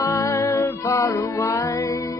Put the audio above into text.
Far away.